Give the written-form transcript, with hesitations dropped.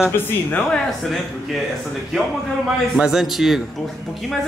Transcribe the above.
Tipo assim, não essa, né? Porque essa daqui é o modelo mais antigo. Um pouquinho mais